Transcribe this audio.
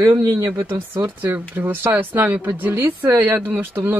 Мнение об этом сорте. Приглашаю с нами поделиться. Я думаю, что многие